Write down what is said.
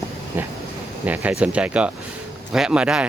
เนี่ยใครสนใจก็ แวะมาได้